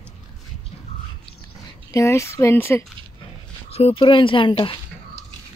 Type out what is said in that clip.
Guys, Benz super Benz ആണ് കേട്ടോ.